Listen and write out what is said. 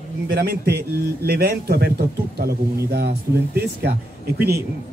Veramente l'evento è aperto a tutta la comunità studentesca e quindi